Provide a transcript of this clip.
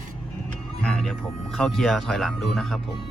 เดี๋ยวผมเข้าเกียร์ถอยหลังดูนะครับผม